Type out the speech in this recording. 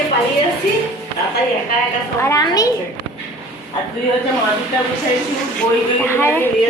পালিয়ে আসছি, তাতাই একা একা সব। আর আমি? আর তুই হচ্ছে মাদুরটা গুছাইছিস, বই টই।